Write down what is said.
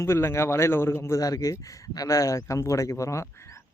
கம்பு இல்லைங்க, வலையில் ஒரு கம்பு தான் இருக்குது. நல்லா கம்பு உடைக்க போகிறோம்.